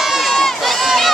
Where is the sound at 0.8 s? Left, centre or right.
Centre.